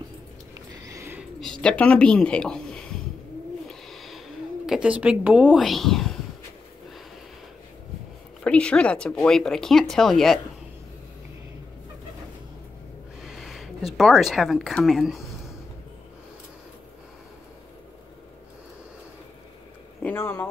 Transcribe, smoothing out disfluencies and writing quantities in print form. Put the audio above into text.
Stepped on a bean tail. Look at this big boy. Pretty sure that's a boy, but I can't tell yet. His bars haven't come in. You know, I'm all